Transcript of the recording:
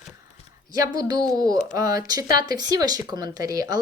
Я буду читати всі ваші коментарі, але